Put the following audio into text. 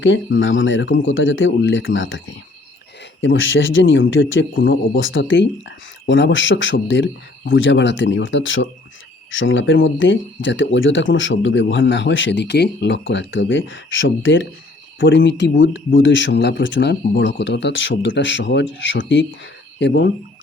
না মানা, এরকম কথা যাতে উল্লেখ না থাকে। এবং শেষ যে নিয়মটি হচ্ছে, কোনো অবস্থাতেই অনাবশ্যক শব্দের বোঝা বাড়াতে নেই, অর্থাৎ সংলাপের মধ্যে যাতে অযথা কোনো শব্দ ব্যবহার না হয় সেদিকে লক্ষ্য রাখতে হবে। শব্দের পরিমিতিবোধ বোধই সংলাপ রচনার বড় কথা, অর্থাৎ শব্দটা সহজ, সঠিক এবং